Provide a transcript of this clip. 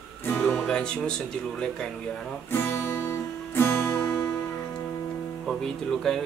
ဒီလိုမကိုင်ချင်ဘူးဆိုရင်ဒီလိုလဲကိုင်လို့ရနော်။ဟုတ်ပြီဒီလိုကိုင်။